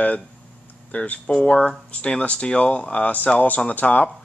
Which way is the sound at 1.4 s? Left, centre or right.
Left.